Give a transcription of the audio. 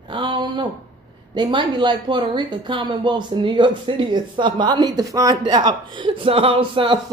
I don't know. They might be like Puerto Rico, Commonwealths in New York City or something. I need to find out. So I don't sound so